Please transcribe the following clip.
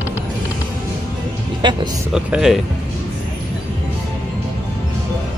Yes, okay.